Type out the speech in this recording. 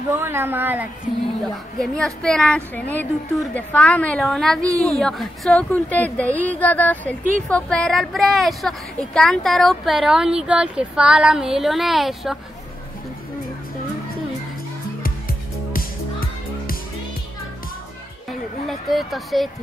Gh'ó na malatia, gh'è mia speransa né dutùr de fàmela 'nà via. So cuntent de ìga adòss el tifo per al Bresso e cantarò per ogni gol che fa la me Leonessa. L'è töta